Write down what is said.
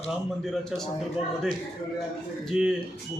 राम मंदिराच्या संदर्भामध्ये जे.